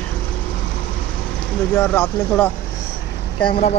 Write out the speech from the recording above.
देखिए यार रात में थोड़ा कैमरा।